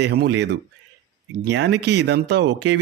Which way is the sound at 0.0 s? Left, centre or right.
Right.